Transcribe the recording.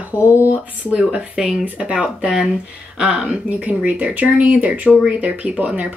A whole slew of things about them. You can read their journey, their jewelry, their people, and their